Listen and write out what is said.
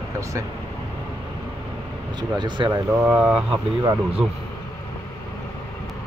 Theo xe. Nói chung là chiếc xe này nó hợp lý và đủ dùng.